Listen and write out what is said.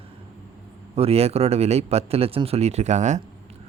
ஒரு ஏக்கரோட விலை 10 லட்சம் சொல்லிகிட்டு இருக்காங்க.